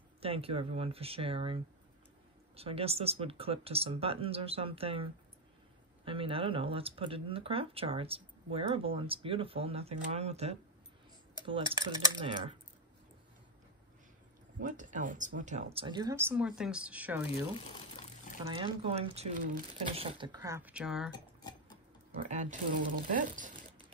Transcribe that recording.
Thank you everyone for sharing. So I guess this would clip to some buttons or something. I mean, I don't know. Let's put it in the craft jar. It's wearable and it's beautiful. Nothing wrong with it. But let's put it in there. What else? What else? I do have some more things to show you, but I am going to finish up the craft jar or add to it a little bit.